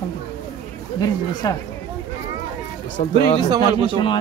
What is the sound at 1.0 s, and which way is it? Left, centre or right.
Speech, centre.